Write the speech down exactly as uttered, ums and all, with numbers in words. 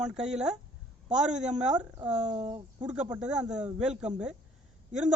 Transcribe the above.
கையில் பார்வதி அம்மையார் கொடுக்கப்பட்டது அந்த வேல்கம்பு. இருந்தா.